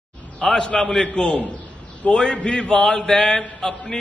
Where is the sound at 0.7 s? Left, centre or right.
Left.